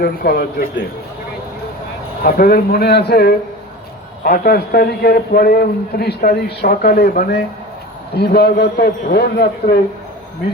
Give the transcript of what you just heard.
করার জন্যে। আপনাদের মনে আছে 28 তারিখের পরে 29 তারিখ সকালে, মানে দিবাগত ভোর রাত্রে।